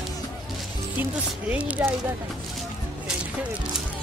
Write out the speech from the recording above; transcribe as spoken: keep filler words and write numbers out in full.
কিন্তু সেই জায়গাটা।